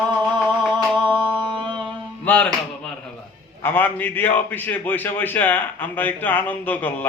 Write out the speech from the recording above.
মারহাবা মারহাবা। আমার মিডিয়া অফিসে বসে বসে আমরা একটু আনন্দ করলাম।